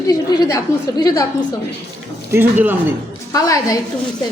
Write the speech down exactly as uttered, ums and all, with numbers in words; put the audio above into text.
Tissue tissue দিয়ে হাত মুছো, tissue দিয়ে হাত মুছো। টিস্যু দিলাম দি। ফালাই দেয় একটু মুছে।